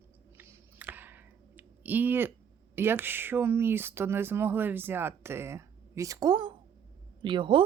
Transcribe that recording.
І якщо місто не змогли взяти військово, його